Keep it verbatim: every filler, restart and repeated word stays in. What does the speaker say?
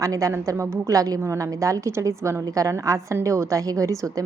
आणि त्यानंतर मग भूक लागली म्हणून आम्ही दाल खिचडीच बनवली, कारण आज संडे होता, हे घरीच होते.